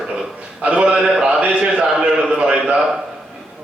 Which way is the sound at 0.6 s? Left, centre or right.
Right.